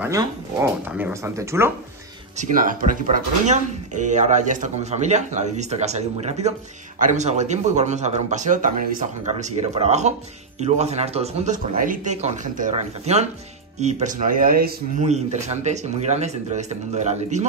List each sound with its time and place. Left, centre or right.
0.0 s speech: centre
2.3 s speech: right